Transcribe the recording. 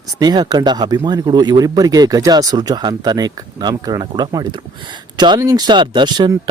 ಸ್ನೇಹ ಕಂಡ ಅಭಿಮಾನಿಗಳು ಇವರಿಬ್ಬರಿಗೆ ಗಜ ಸುರ್ಜ ಅಂತಾನೆ ನಾಮಕರಣ ಕೂಡ ಮಾಡಿದರು. Challenging star Darshan.